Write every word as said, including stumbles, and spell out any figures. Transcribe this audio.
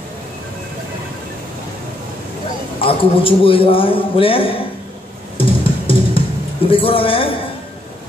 Aku pun cuba je lah eh. Boleh eh? Lebih kurang eh.